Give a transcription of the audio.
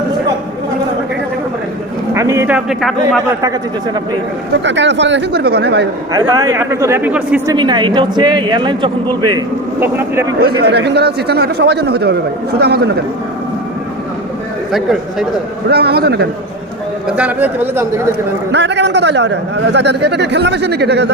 আমি এটা আপনি কাটুম, আপনার টাকা চাইতেছেন আপনি। তো কেন পরে র্যাপিং করবে কেন ভাই? আরে ভাই, আপনার তো র্যাপিং করার সিস্টেমই নাই। এটা হচ্ছে এয়ারলাইন যখন বলবে তখন আপনি র্যাপিং ওই র্যাপিং করার সিস্টেম এটা সবার জন্য হতে হবে ভাই, শুধু আমার জন্য কেন? শুধু আমার জন্য কেন? না, এটা কেমন কথা হলো? এটা কি খেলনা বেশি নাকি? এটা?